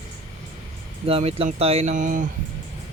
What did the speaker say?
Gamit lang tayo ng